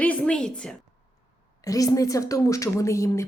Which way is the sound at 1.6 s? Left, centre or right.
Left.